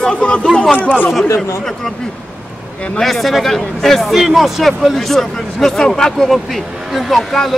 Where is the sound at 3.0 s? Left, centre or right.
Centre.